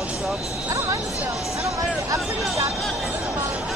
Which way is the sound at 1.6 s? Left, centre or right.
Right.